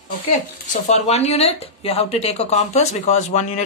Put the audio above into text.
Okay, so for 1 unit you have to take a compass because 1 unit.